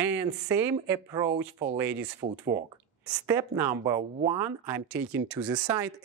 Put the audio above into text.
And same approach for ladies' footwork. Step number one, I'm taking to the side.